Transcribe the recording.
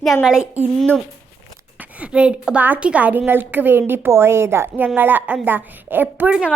ഞങ്ങൾ ഇന്നും ബാക്കി കാര്യങ്ങൾക്ക് വേണ്ടി പോയത്. ഞങ്ങൾ എന്താ എപ്പോഴും ഞങ്ങൾ.